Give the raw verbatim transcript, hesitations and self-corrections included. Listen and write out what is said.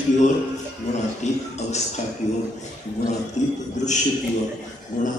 की ओर, गुणातीत अवस्था की ओर, गुणातीत दृश्य की ओर, गुणा।